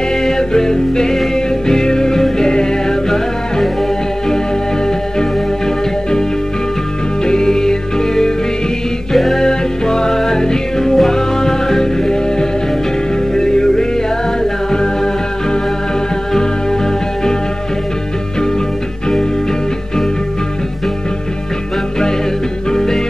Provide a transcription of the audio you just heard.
Everything you never had seems to be just what you wanted till you realize. My friends, they